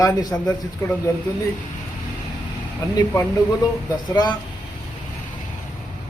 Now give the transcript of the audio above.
దాన్ని సందర్శించుకోవడం జరుగుతుంది. అన్ని పండుగలు, దసరా.